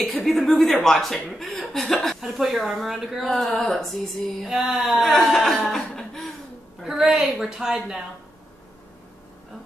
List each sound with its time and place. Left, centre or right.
0.0 s speech: centre
1.4 s chuckle: centre
2.0 s speech: centre
6.8 s a woman's voice: centre